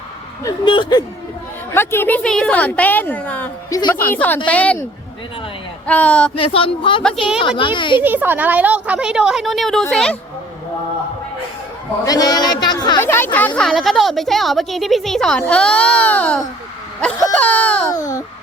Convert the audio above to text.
เมื่อกี้พี่ซีสอนเต้น พี่ซี เมื่อกี้สอนเต้น เล่นอะไรอ่ะ เออ ไหนสอนพ่อ เมื่อกี้พี่ซีสอนอะไรลูกทำให้ดูให้นุ่นนิวดูซิ ยังไงยังไงกลางขา ไม่ใช่กลางขาแล้วกระโดดไม่ใช่หรอเมื่อกี้ที่พี่ซีสอน เออ